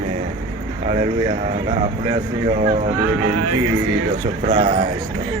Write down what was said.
Hallelujah. God bless you. Believe in Jesus Christ.